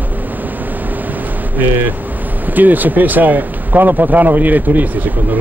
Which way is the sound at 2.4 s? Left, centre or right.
Right.